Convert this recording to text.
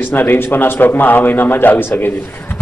Range પણ આ સ્ટોકમાં આ મહિનામાં જ આવી શકે છે.